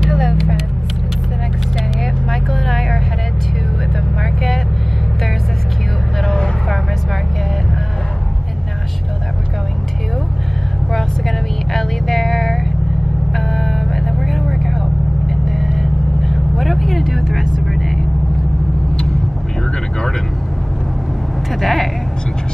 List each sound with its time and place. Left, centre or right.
0.0 s vehicle: centre
2.3 s vehicle: centre
3.9 s vehicle: centre
6.2 s vehicle: left
10.9 s vehicle: centre
21.5 s a sound: centre